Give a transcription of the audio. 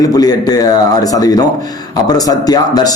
7.86%. அப்புறம் சத்யா, தர்ஷ்.